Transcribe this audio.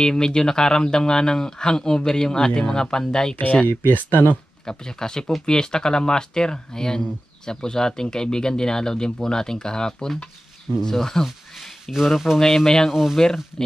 Medyo nakaramdam nga ng hangover yung ating mga panday. Kaya, kasi piyesta, no? Kasi po piyesta kala Master. Ayan. Isa po sa ating kaibigan, dinalaw din po natin kahapon. So, siguro po ngayon may hangover.